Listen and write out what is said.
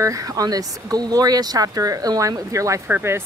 On this glorious chapter in alignment with your life purpose.